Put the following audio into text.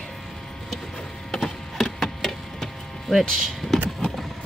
Which